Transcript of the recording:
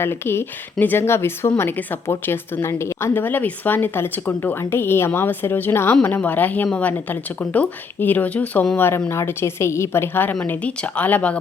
నిజంగా విశ్వం మనకి సపోర్ట్ చేస్తుందండి. అందువల్ల విశ్వాన్ని తలుచుకుంటూ, అంటే ఈ అమావాస్య రోజున మనం వారాహి అమ్మవారిని తలుచుకుంటూ ఈరోజు సోమవారం నాడు చేసే ఈ పరిహారం అనేది చాలా బాగా.